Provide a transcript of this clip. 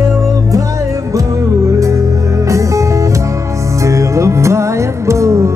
Sail by and.